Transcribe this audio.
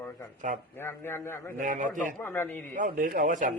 ว่าซั่น ครับ แม่นแม่นแม่น แม่นแล้วติ มาแม่นอีหลี เราดึกเอาว่าซั่น